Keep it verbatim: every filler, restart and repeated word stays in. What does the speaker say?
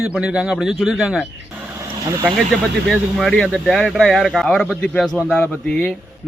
பண்ணியிருக்காங்க அப்படின்னு சொல்லி சொல்லியிருக்காங்க. அந்த தங்கச்சியை பற்றி பேசுறதுக்கு முன்னாடி அந்த டேரக்டராக யார், அவரை பற்றி பேசுவோம். அந்த ஆளை பற்றி.